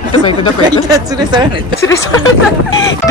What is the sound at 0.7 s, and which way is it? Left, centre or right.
Speech, centre.